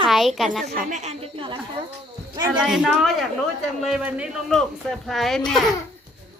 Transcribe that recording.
พรส์กันนะคะ แม่แอนกันก่อนนะคะ อะไรเนาะอยากรู้จังเลยวันนี้ลูกๆเซอร์ไพรส์เนี่ย